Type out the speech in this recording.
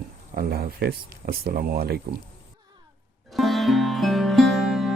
আল্লাহ হাফেজ, আসসালামু আলাইকুম।